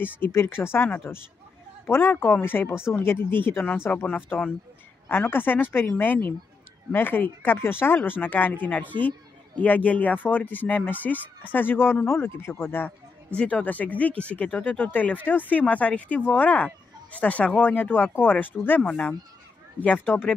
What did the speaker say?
Υπήρξε ο θάνατος. Πολλά ακόμη θα ειπωθούν για την τύχη των ανθρώπων αυτών. Αν ο καθένας περιμένει μέχρι κάποιος άλλος να κάνει την αρχή, οι αγγελιαφόροι της Νέμεσης θα ζυγώνουν όλο και πιο κοντά, ζητώντας εκδίκηση, και τότε το τελευταίο θύμα θα ρηχτεί βορρά στα σαγόνια του ακόρεστου δαίμονα. Γι' αυτό πρέπει